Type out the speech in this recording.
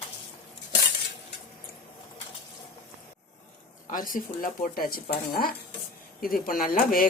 அரிசி ஃபுல்லாக போட்டாச்சு பாருங்கள். இது இப்போ நல்லா.